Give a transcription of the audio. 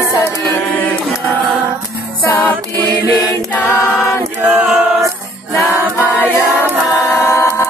Sa piling ng Diyos na mayaman.